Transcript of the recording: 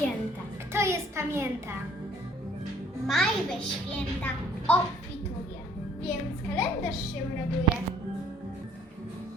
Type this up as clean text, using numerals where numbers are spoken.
Święta. Kto jest pamięta? Maj we święta obfituje. Więc kalendarz się raduje.